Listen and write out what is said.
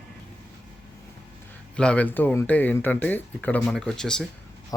ఇలా వెళ్తూ ఉంటే ఏంటంటే ఇక్కడ మనకు వచ్చేసి.